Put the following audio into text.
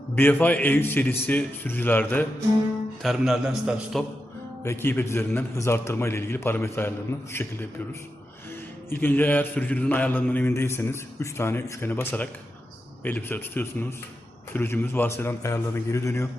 BFI E3 serisi sürücülerde terminalden start stop ve keypad üzerinden hız arttırma ile ilgili parametre ayarlarını şu şekilde yapıyoruz. İlk önce eğer sürücünüzün ayarlarından emin değilseniz 3 tane üçgene basarak belli bir süre tutuyorsunuz. Sürücümüz varsayılan ayarlarına geri dönüyor.